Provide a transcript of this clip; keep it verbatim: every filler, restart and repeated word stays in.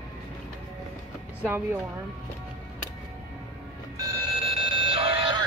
Zombie alarm.